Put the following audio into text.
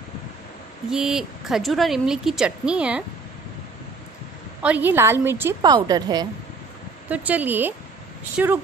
ये खजूर और इमली की चटनी है और ये लाल मिर्ची पाउडर है। तो चलिए शुरू।